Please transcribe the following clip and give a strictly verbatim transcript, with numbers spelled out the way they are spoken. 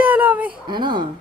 ആണോ?